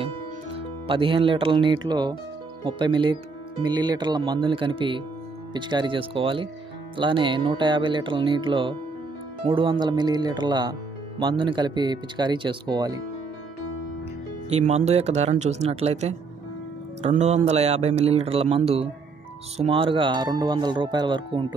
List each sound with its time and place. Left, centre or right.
0.6 s speech: centre
14.9 s speech: right